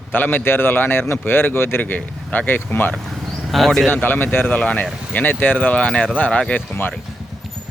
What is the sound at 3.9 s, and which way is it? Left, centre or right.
Speech, left.